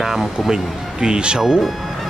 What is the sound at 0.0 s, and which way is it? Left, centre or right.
Speech, centre.